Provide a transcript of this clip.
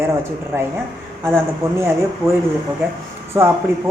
வச்சு விட்டுறாங்க. அது அந்த பொன்னியாகவே போயிடுது. ஓகே, ஸோ அப்படி.